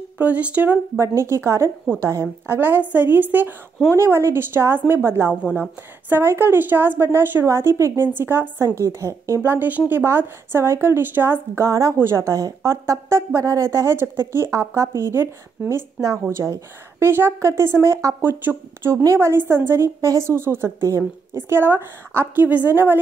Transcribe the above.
Progesterone बढ़ने के कारण होता है। अगला है शरीर से होने वाले डिस्चार्ज में बदलाव होना। सर्वाइकल डिस्चार्ज बढ़ना शुरुआती प्रेगनेंसी का संकेत है। इम्प्लांटेशन के बाद सर्वाइकल डिस्चार्ज गाढ़ा हो जाता है और तब तक बना रहता है जब तक कि आपका पीरियड मिस ना हो जाए। पेशाब करते समय आपको चुभने वाली सनसनी महसूस हो सकती है। इसके अलावा आपकी विजाइना वाले